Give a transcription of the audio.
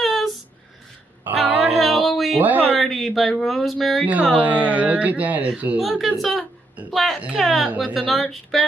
this. Our Halloween Party by Rosemary Carr. Way. Look at that. Look, it's a black cat with an arched back.